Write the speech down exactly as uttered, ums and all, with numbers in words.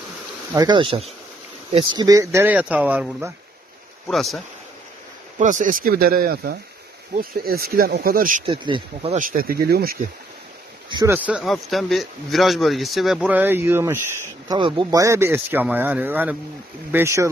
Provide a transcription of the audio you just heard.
Arkadaşlar, eski bir dere yatağı var burada. Burası. Burası eski bir dere yatağı. Bu su eskiden o kadar şiddetli, o kadar şiddetli geliyormuş ki. Şurası hafiften bir viraj bölgesi ve buraya yığmış. Tabii bu baya bir eski ama yani, yani beş yıl.